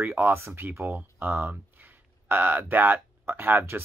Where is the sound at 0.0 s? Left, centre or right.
Right.